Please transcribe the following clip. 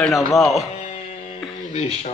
Carnaval. Bicho.